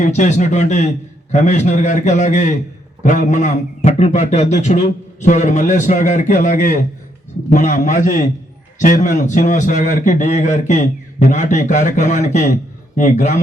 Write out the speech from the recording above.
చేసినటువంటి కమిషనర్ గారికి, అలాగే మన పట్టణ పార్టీ అధ్యక్షుడు సోదరు మల్లేశ్వరరావు గారికి, అలాగే మన మాజీ చైర్మన్ శ్రీనివాసరావు గారికి, డిఈ గారికి ఈనాటి కార్యక్రమానికి ఈ గ్రామ.